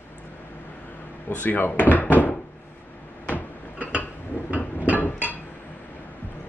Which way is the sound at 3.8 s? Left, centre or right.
Right.